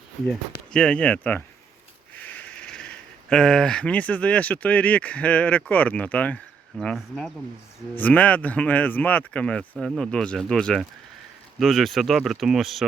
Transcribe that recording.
Є. Є, так. Мені се здає, що той рік рекордно, так? Ну. З медом, З медом, з матками. Це, ну, дуже, дуже, дуже все добре, тому що.